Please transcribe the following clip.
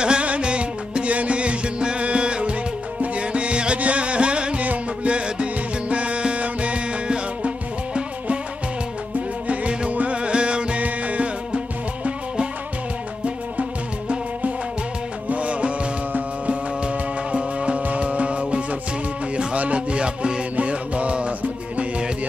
عدياني، عدياني جناوني، عدياني عدياني وم بلادي جناوني، بلادي نواوني. ونزر سيدي خالد يعطيني رضاه، عدياني.